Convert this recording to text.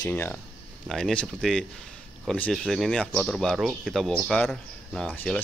Nah, ini seperti kondisi seperti ini, aktuator baru kita bongkar. Nah, hasilnya